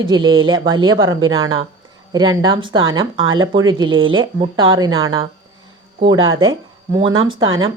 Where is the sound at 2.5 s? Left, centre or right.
Right.